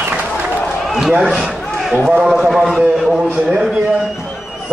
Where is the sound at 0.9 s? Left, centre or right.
Centre.